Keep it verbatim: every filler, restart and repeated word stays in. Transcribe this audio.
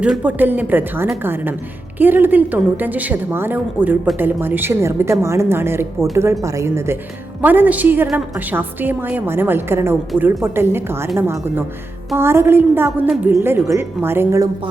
ഉരുൾപൊട്ടലിന് പ്രധാന കാരണം. കേരളത്തിൽ തൊണ്ണൂറ്റഞ്ച് ശതമാനവും ഉരുൾപൊട്ടൽ മനുഷ്യനിർമ്മിതമാണെന്നാണ് റിപ്പോർട്ടുകൾ പറയുന്നത്. വനനശീകരണം, അശാസ്ത്രീയമായ വനവൽക്കരണവും ഉരുൾപൊട്ടലിന് കാരണമാകുന്നു. പാറകളിലുണ്ടാകുന്ന വിള്ളലുകൾ മരങ്ങളും.